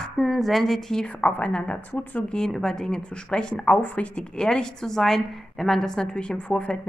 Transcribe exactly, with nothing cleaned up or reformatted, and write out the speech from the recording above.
Sensitiv aufeinander zuzugehen, über Dinge zu sprechen, aufrichtig ehrlich zu sein, wenn man das natürlich im Vorfeld